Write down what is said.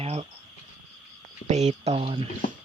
ว เปตอน